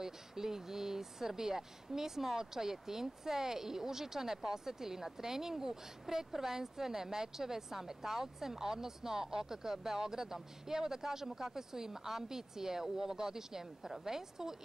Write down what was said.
Ligi Srbije. Mi smo Čajetince i Užičane posetili na treningu pred prvenstvene mečeve sa Metalcem, odnosno OKK Beogradom. I evo da kažemo kakve su im ambicije u ovogodišnjem prvenstvu.